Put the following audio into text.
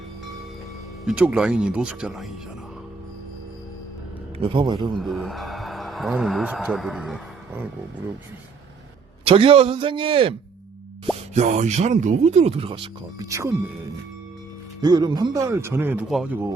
이쪽 라인이 노숙자 라인이잖아. 야, 봐봐 여러분들. 많은 노숙자들이. 아이고 무려. 저기요 선생님. 야, 이 사람 어디로 들어갔을까? 미치겠네. 이거 여러분 한 달 전에 누가 저거.